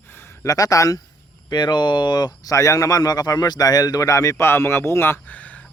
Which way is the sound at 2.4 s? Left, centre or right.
Left.